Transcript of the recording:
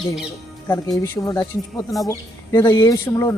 దేవుడు. కనుక ఏ విషయంలో నశించిపోతున్నావో లేదా ఏ విషయంలో